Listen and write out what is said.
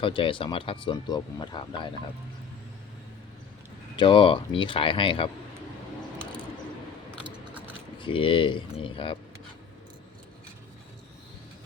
เข้าใจสามารถทักส่วนตัวผมมาถามได้นะครับ จอมีขายให้ครับ โอเค นี่ครับ